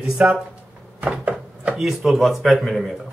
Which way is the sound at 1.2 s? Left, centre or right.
Right.